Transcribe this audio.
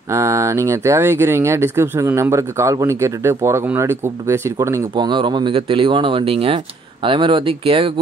நீங்கள் தேவைக்கிறீங்க டிஸ்கிரிப்ஷன் நம்பருக்கு கால் பண்ணி கேட்டுட்டு போகிறதுக்கு முன்னாடி கூப்பிட்டு பேசிட்டு கூட நீங்கள் போங்க. ரொம்ப மிக தெளிவான வண்டிங்க. அதே மாதிரி பார்த்தீங்கன்னா கேட்கக்கூடிய